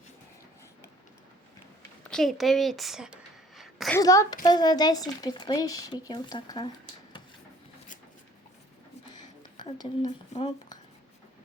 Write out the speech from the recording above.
Окей, дивіться. Кнопка за 10 підписчиків така. Така дивна кнопка.